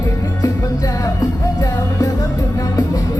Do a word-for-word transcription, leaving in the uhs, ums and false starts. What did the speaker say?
นึกถึงคนแจวแจวเธอก็ถึงนั้น.